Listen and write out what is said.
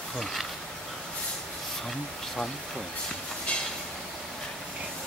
3分。